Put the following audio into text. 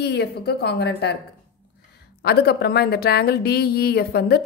டிஇஎஃப்க்கு காங்கரண்ட்டாக இருக்குது. அதுக்கப்புறமா இந்த ட்ரையாங்கிள் டிஇஎஃப் வந்து